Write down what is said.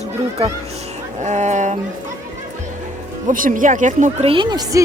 В брюках. В общем, як на Україні всі.